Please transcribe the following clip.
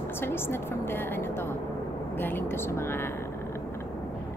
Actually, it's not from the, ano to, galing to sa mga